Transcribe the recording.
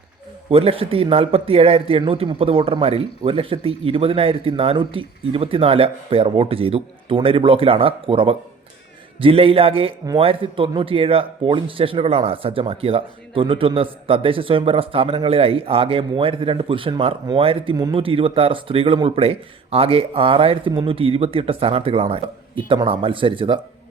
1,47,830 വോട്ടർമാരിൽ 1,20,424 പേർ വോട്ട് ചെയ്തു. തൂണേരി ബ്ലോക്കിലാണ് കുറവ്. ജില്ലയിലാകെ 3097 പോളിംഗ് സ്റ്റേഷനുകളാണ് സജ്ജമാക്കിയത്. 91 തദ്ദേശ സ്വയംഭരണ സ്ഥാപനങ്ങളിലായി ആകെ 3002 പുരുഷന്മാർ, 3326 സ്ത്രീകളും ഉൾപ്പെടെ ആകെ 6328 സ്ഥാനാർത്ഥികളാണ് ഇത്തവണ മത്സരിച്ചത്.